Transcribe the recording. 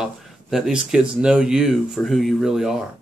that these kids know you for who you really are.